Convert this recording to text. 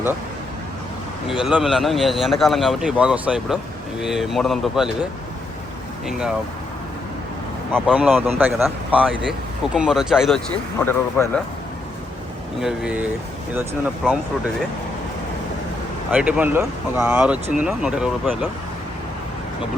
ఇవి yellow melon, ఇంక ఎండాకాలం కాబట్టి ఇవి బాగా వస్తాయి ఇప్పుడు. ఇవి 300 రూపాయలు ఇవి. ఇంకా మా పొలంలో ఒకటి ఉంటాయి కదా, ఇది కుకుంబర్ వచ్చి 5 వచ్చి 120 రూపాయలు. ఇంకా ఇది వచ్చింది ప్లమ్ ఫ్రూట్. ఇది అరటి పండ్లు ఒక 6 వచ్చింది 120 రూపాయలు. ఇంకా.